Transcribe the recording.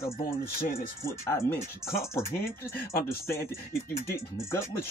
Up on the sentence what I mentioned. Comprehend it, understand it. If you didn't, the government.